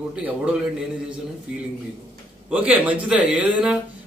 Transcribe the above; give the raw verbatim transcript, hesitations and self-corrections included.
ఎవడో లేడు నేనే చేశానని ఫీలింగ్ మీకు. ఓకే, మంచిదే ఏదైనా.